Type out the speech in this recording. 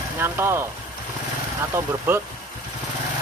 Nyantol atau berbet.